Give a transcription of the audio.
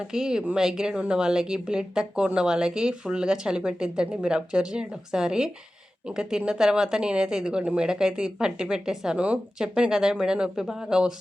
మనకి మైగ్రేన్ ఉన్న వాళ్ళకి, బ్లడ్ తక్కువ ఉన్న వాళ్ళకి ఫుల్గా చలి పెట్టిద్దండి. మీరు అబ్జర్వ్ చేయండి ఒకసారి. ఇంకా తిన్న తర్వాత నేనైతే ఇదిగోండి మెడకైతే పట్టి పెట్టేశాను. చెప్పాను కదా మెడ నొప్పి బాగా వస్తుంది.